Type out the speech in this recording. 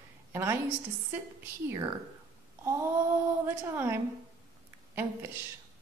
And I used to sit here all the time and fish.